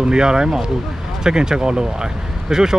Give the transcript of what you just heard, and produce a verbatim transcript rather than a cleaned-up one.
နေရာတိုင်းမှာအခု check in check out လုပ်ရတယ်တချို့ shop။